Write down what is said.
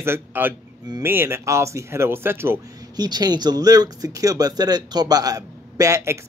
A man and obviously heterosexual. He changed the lyrics to kill, but instead of talking about a bad ex.